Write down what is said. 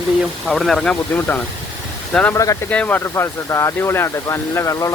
എന്ത് ചെയ്യും, അവിടെ നിന്ന് ഇറങ്ങാൻ ബുദ്ധിമുട്ടാണ്. ഇതാണ് നമ്മുടെ കട്ടിക്കയം വാട്ടർഫാൾസ് കേട്ടോ. അടിപൊളിയാണ് കേട്ടോ. ഇപ്പോൾ നല്ല വെള്ളമുള്ള.